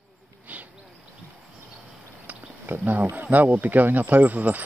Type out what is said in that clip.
But now we'll be going up over the